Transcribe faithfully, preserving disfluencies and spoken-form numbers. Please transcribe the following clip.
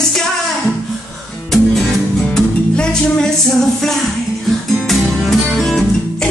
Sky. Let your missile fly.